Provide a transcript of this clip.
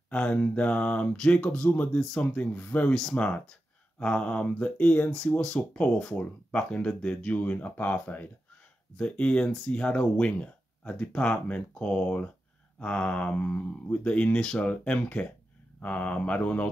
And Jacob Zuma did something very smart. The ANC was so powerful back in the day during apartheid. The ANC had a wing, a department called with the initial MK. I don't know.